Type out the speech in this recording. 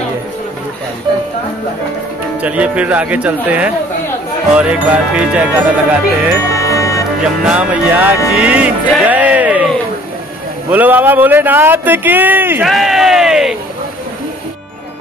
ये पालकी। चलिए फिर आगे चलते हैं और एक बार फिर जयकारा लगाते हैं, यमुना मैया की जय। बोलो बाबा भोलेनाथ की जय।